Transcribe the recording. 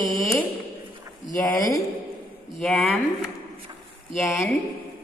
L, M, N.